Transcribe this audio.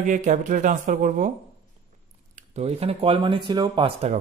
আগে ক্যাপিটালে ট্রান্সফার করব। তো এখানে কল মানি ছিল 5 টাকা।